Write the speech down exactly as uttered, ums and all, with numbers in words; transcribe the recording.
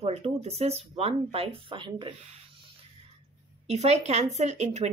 Equal to, this is one by five hundred. If I cancel in twenty.